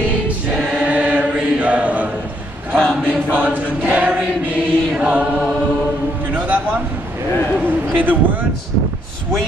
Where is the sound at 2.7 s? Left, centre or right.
Centre.